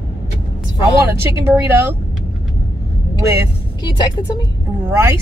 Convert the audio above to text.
I want a chicken burrito with. Can you text it to me? Rice.